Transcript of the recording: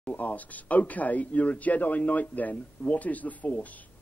Asks, okay, you're a Jedi Knight then, what is the Force?